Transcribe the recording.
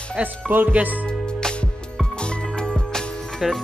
S-Bolt guys.